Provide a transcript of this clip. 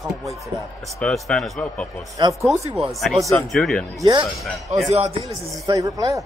Can't wait for that. A Spurs fan as well, Bob was. Of course he was. And his son Julian is a Spurs fan. Ossie Ardiles is his favourite player.